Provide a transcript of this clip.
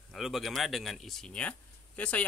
Lalu bagaimana dengan isinya? Oke, saya